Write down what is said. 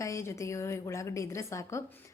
ಜೊತೆಗೆ ಉಳ್ಳಾಗಡ್ಡಿ ಇದ್ದರೆ ಸಾಕು.